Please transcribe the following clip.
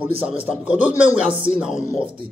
Police arrest them because those men we are seeing are on mufti.